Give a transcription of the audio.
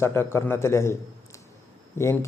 अटक करण्यात आली आहे. एन.